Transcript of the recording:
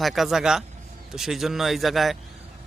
ফাঁকা জায়গা, তো সেই জন্য এই জায়গায়।